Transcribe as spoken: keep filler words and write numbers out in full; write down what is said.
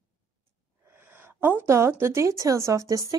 Although the details of this